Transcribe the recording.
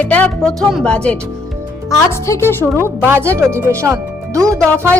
এটা প্রথম বাজেট। আজ থেকে শুরু বাজেট অধিবেশন। দু দফায়।